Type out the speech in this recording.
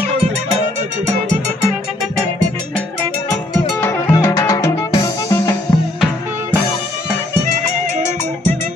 (no speech)